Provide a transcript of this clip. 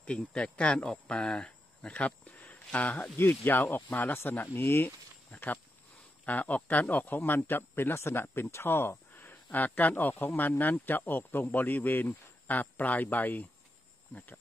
กิ่งแตกก้านออกมานะครับ ยืดยาวออกมาลักษณะนี้นะครับ การออกของมันจะเป็นลักษณะเป็นช่อ การออกของมันนั้นจะออกตรงบริเวณ ปลายใบ นะครับ